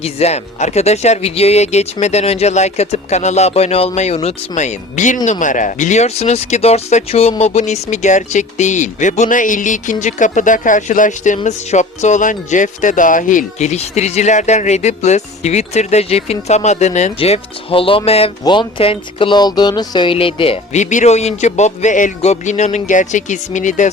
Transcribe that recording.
Gizem. Arkadaşlar, videoya geçmeden önce like atıp kanala abone olmayı unutmayın. 1 numara. Biliyorsunuz ki Doors'ta çoğu mobun ismi gerçek değil ve buna 52. kapıda karşılaştığımız shop'ta olan Jeff de dahil. Geliştiricilerden Rediplus Twitter'da Jeff'in tam adının Jeff Tholomew Von Tentacle olduğunu söyledi. Ve bir oyuncu Bob ve El Goblino'nun gerçek ismini de